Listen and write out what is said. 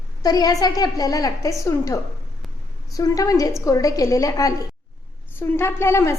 तर यासाठी आपल्याला लागते सुंठ. सुंठ म्हणजेच कोरडे केलेले आले. सुंठ आपल्याला.